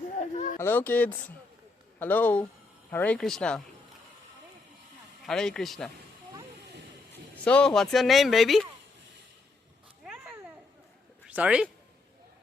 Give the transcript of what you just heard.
Hello kids. Hello. Hare Krishna. Hare Krishna. So, what's your name, baby? Sorry?